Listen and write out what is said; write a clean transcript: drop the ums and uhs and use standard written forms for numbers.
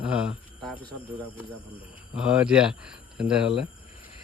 তাৰপিছত দুৰ্গা পূজা বন্ধ। হয় দিয়া তেন্তে হ'লে।